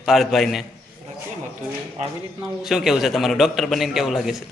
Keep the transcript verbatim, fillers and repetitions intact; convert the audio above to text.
પાર્થભાઈને. કેમ હતું આવી રીતના? શું કેવું છે તમારું? ડૉક્ટર બનીને કેવું લાગે છે?